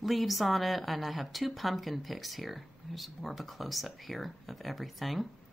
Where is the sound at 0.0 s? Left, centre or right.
Centre.